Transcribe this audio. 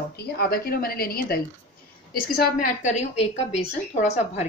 ठीक है, आधा किलो मैंने लेनी है दही। इसके साथ मैं ऐड कर रही हूँ 1 कप बेसन, थोड़ा सा भर।